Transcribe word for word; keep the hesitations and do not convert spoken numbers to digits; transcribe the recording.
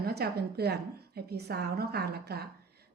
เนาะจ้าเพื่อนๆให้พี่สาวเนาะค่ะแล้วก็